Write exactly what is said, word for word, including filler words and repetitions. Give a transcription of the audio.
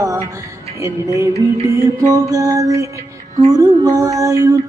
என்னை விட்டு போகாதே குருவாயூர்.